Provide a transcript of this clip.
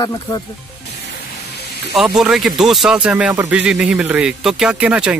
आप बोल रहे हैं कि 2 साल से हमें यहाँ पर बिजली नहीं मिल रही, तो क्या कहना चाहेंगे?